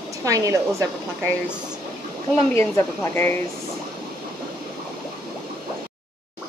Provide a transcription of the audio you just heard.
Tiny little zebra plecos, Colombian zebra plecos.